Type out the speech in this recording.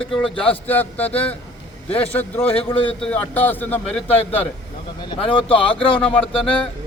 ಜಾಸ್ತಿ ಆಗ್ತಾ ಇದೆ. ದೇಶದ್ರೋಹಿಗಳು ಇವತ್ತು ಅಟ್ಟಹಾಸದಿಂದ ಮೆರಿತಾ ಇದ್ದಾರೆ. ನಾನಿವತ್ತು ಆಗ್ರಹವನ್ನು ಮಾಡ್ತೇನೆ.